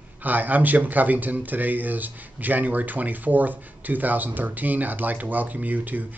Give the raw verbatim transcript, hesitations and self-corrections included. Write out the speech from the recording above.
Hi, I'm Jim Covington. Today is January twenty-fourth, two thousand thirteen. I'd like to welcome you to